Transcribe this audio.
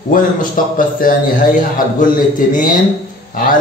وين المشتقة الثانية؟ هيها حتقول لي 2 على.